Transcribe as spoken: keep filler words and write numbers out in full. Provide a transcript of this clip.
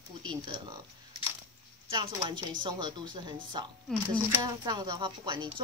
固定着呢，这样是完全松合度是很少。嗯。可是这样这样的话，不管你做。